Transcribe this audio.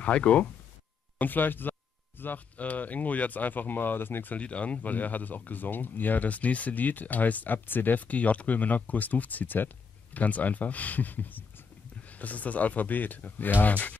Heiko? Und vielleicht sagt Ingo jetzt einfach mal das nächste Lied an, weil er hat es auch gesungen. Ja, das nächste Lied heißt Ab C D F G J Q M N O Q S U C Z. Ganz einfach. Das ist das Alphabet. Ja.